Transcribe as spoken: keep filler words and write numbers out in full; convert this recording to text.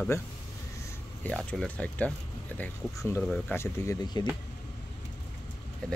হবে এই আঁচলের সাইডটা, এটা খুব সুন্দরভাবে কাছের দিকে দেখিয়ে দিই।